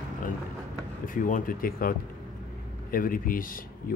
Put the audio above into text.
And if you want to take out every piece, you